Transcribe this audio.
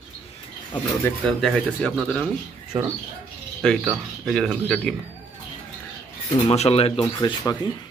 আপনারা দেখাইতেছি আপনাদের আমি সরা। এইটা, এই যে দেখেন দুইটা ডিম, মাশাআল্লাহ একদম ফ্রেশ পাখি।